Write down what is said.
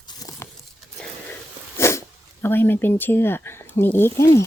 เอาไว้ให้มันเป็นเชื้อ นี่อีกนะนี่